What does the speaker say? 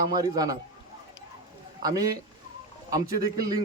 हमारी जाणार. आम्ही आमची देखील लिंक.